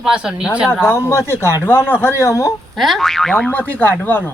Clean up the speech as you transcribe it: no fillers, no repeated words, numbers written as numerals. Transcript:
પાછો નીચે ના ના, ગામમાંથી કાઢવાનો ખરી અમો. હે? ગામમાંથી કાઢવાનો.